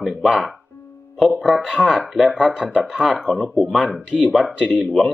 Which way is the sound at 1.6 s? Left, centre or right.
Centre.